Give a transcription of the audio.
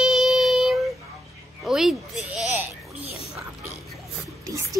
ওই দেখ, ওরে বাপরে, টেস্টি।